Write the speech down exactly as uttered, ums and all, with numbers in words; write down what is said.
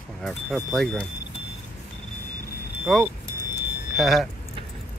Whatever. A playground. Go.